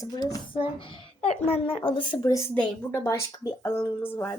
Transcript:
Burası. Öğretmenler odası burası değil. Burada başka bir alanımız var.